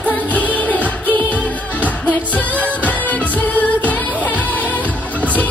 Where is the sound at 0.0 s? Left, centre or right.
Left.